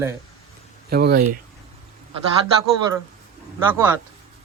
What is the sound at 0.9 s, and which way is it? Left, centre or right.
Speech, right.